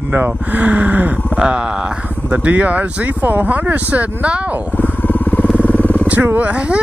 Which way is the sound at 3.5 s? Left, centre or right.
Right.